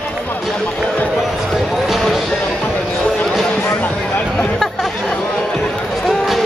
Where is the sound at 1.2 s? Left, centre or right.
Centre.